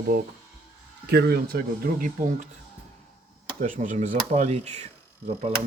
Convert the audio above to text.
Obok kierującego drugi punkt. Też możemy zapalić. Zapalamy.